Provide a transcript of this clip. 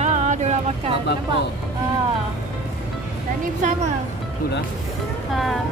Ha, dia orang makan. Nampak? Ha. Dan ni bersama. Tu dah. Ha.